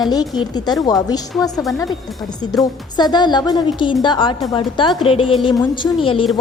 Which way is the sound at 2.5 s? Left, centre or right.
Centre.